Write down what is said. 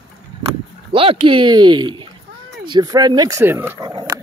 Lucky! It's your friend Nixon.